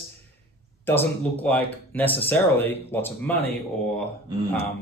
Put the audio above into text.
Doesn't look like necessarily lots of money or